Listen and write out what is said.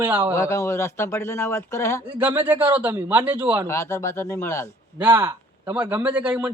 આવે. હવે કાંઈ રસ્તામાં પડી લઈને આ વાત કરે હે? ગમે તે કરો તમે, મારે નહીં જોવાનું. ખાતર બાતર નહીં મળે હાલ. ના, તમારે ગમે તે કઈ મને.